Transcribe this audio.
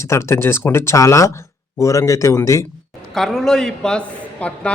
అర్థం చేసుకోండి, చాలా ఘోరంగా అయితే ఉంది. కర్నూలులో ఈ బస్.